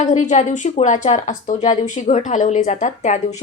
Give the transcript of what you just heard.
घरी ज्या दिवशी कुळाचार असतो, ज्या दिवशी घट हलवले जातात त्या दिवशी.